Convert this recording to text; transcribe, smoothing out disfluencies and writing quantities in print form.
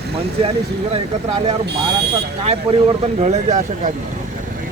मनसे आणि शिवसेना एकत्र आल्यावर महाराष्ट्रात काय परिवर्तन घडण्याची आशा काय तुम्हाला?